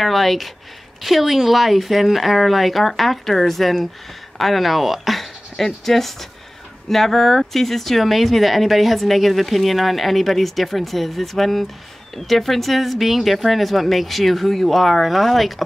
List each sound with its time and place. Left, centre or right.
0.0 s speech: centre